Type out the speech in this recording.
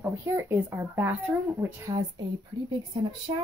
Over here is our bathroom, which has a pretty big stand-up shower.